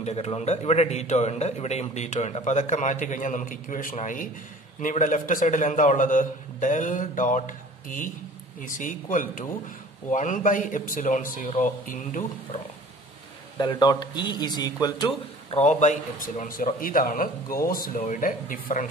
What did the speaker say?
Integral ഉണ്ട്, ഇവിടെ D to ഉണ്ട്, ഇവിടെയും ഡി ടോ ഉണ്ട്. അപ്പോൾ അതൊക്കെ മാറ്റി കഴിഞ്ഞാൽ നമുക്ക് ഇക്വേഷനായി. ഇനി ഇവിടെ ലെഫ്റ്റ് സൈഡിൽ എന്താ ഉള്ളത്? Del dot E is equal to 1 by epsilon 0 into rho. Del dot E is equal to rho by epsilon 0. ഇതാണ് ഗോസ് ലോയുടെ ഡിഫറൻഷ്യൽ.